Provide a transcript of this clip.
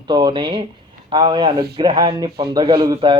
తోనే ఆమె అనుగ్రహాన్ని పొందగలుగుతారు.